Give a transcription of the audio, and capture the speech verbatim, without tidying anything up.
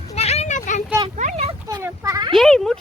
ನಾನು ಅದನ್ನ ತಗೊಂಡು ಹೋಗ್ತೇನಪ್ಪ. ಏಯ್, ಮುಟ್.